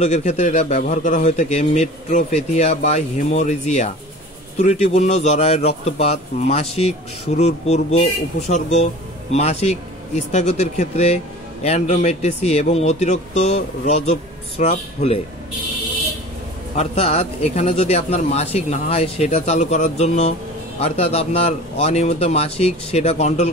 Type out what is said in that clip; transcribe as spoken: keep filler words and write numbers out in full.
রোগের ক্ষেত্রে এটা ব্যবহার করা হয়ে থাকে মেট্রোপেথিয়া বা হেমোরেজিয়া, ত্রুটিপূর্ণ জরায়ুর রক্তপাত, মাসিক শুরুর পূর্ব উপসর্গ, মাসিক স্থগিতের ক্ষেত্রে এন্ডোমেট্রিওসিস এবং অতিরিক্ত রজস্রাব হলে। অর্থাৎ এখানে যদি আপনার মাসিক না হয় সেটা চালু করার জন্য, অর্থাৎ আপনার অনিয়মিত মাসিক সেটা কন্ট্রোল।